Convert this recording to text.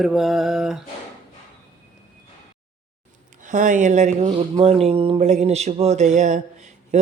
ಬರುವ. ಹಾಯ್ ಎಲ್ಲರಿಗೂ good morning, ಬೆಳಗಿನ ಶುಭೋದಯ.